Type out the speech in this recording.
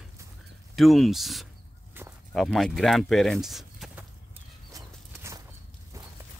Tombs of my grandparents.